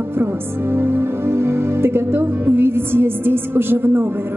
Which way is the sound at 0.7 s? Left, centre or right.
Right.